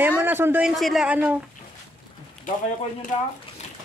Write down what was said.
Kaya mo na sunduin sila, ano. Daw kayo ko inyo na.